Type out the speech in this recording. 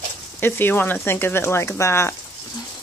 If you want to think of it like that.